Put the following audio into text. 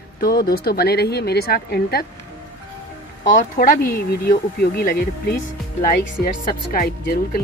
तो दोस्तों बने रहिए मेरे साथ एंड तक, और थोड़ा भी वीडियो उपयोगी लगे तो please like share subscribe जरूर कर।